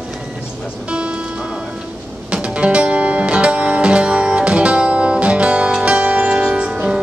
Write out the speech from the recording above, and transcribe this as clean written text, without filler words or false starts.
No.